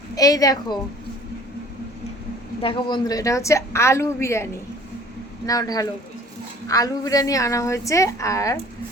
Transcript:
এই দেখো দেখো বন্ধুরা, এটা হচ্ছে আলু বিরিয়ানি। নাও ঢালো। আলু বিরিয়ানি আনা হয়েছে আর।